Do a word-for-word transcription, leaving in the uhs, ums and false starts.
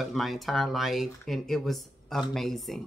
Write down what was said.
My entire life, and it was amazing.